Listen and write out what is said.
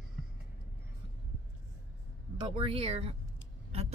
But we're here at